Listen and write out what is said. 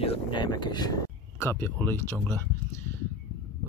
Nie zapomniałem jakiejś. Kapie olej ciągle.